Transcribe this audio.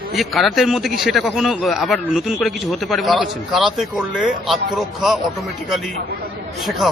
এই যে কারাতের মধ্যে কি সেটা কখনো আবার নতুন করে কিছু হতে পারে মনে করছেন? কারাতে করলে আত্মরক্ষা অটোমেটিক্যালি শেখা।